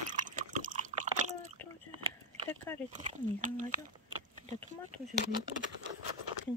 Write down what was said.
토마토즙 색깔이 조금 이상하죠? 근데 토마토즙이고.